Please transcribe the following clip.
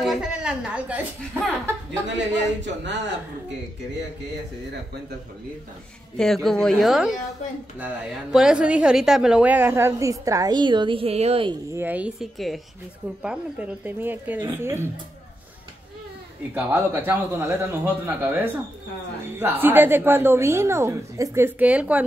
Va a hacer en las nalgas. Yo no le había dicho nada porque quería que ella se diera cuenta solita. Pero como yo. La Dayana. Por eso dije, ahorita me lo voy a agarrar distraído, dije yo, y ahí sí que, discúlpame, pero tenía que decir. Y cabal, lo cachamos con la letra nosotros en la cabeza. Sí, desde cuando vino. Es que él cuando